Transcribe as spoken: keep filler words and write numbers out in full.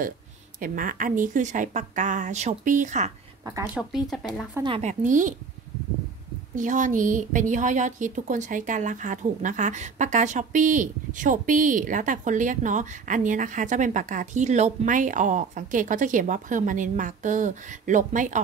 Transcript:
เห็นไหมอันนี้คือใช้ปากกา Sharpie ค่ะ ปากกา Sharpie จะเป็นลักษณะแบบนี้ ยี่ห้อนี้เป็นยี่ห้อยอดฮิตทุกคนใช้กันราคาถูกนะคะ ปากกา Sharpie Sharpie แล้วแต่คนเรียกเนาะ อันนี้นะคะจะเป็นปากกาที่ลบไม่ออก สังเกตเขาจะเขียนว่า permanent marker ลบไม่ออก